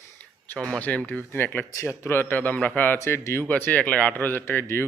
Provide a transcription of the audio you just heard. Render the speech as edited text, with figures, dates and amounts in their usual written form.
6 মাসের MT 15 1,76,000 টাকা দাম রাখা আছে। ডিউক আছে 1,18,000 টাকায় ডিউক।